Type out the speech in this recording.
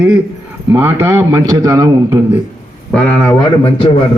మాట మంచితనం ఉంటుంది. ఫలానా వాడు మంచివాడు.